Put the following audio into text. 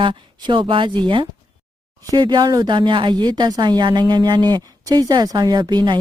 လျော့ပါးစေရန် ရွှေ့ပြောင်းလုပ်သားများအရေး သက်ဆိုင်ရာနိုင်ငံများနှင့် ချိတ်ဆက်ဆောင်ရွက်ပေးနိုင်။